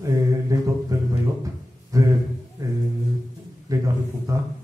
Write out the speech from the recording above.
לידות ולוויות ולידה ותמותה.